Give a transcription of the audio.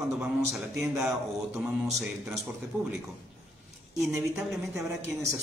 Cuando vamos a la tienda o tomamos el transporte público. Inevitablemente habrá quienes